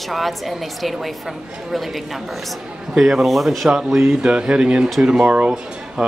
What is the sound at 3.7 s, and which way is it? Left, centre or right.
Speech, centre.